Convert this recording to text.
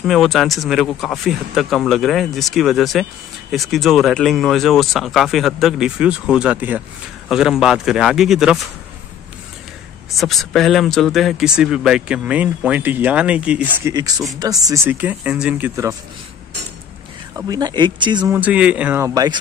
में वो चांसेस मेरे को काफ़ी हद तक कम लग रहे हैं, जिसकी वजह से इसकी जो रैटलिंग नॉइज़ है वो काफ़ी हद तक डिफ्यूज़ हो जाती है। अगर हम बात करें आगे की तरफ, सबसे पहले हम चलते हैं किसी भी बाइक के मेन पॉइंट यानी कि इसकी 110 सीसी के इंजन की तरफ। अभी ना एक चीज़ मुझे ये बाइक्स